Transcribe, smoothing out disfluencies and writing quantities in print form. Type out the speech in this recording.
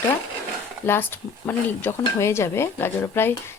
Last মানে যখন হয়ে যাবে গাজর প্রায়।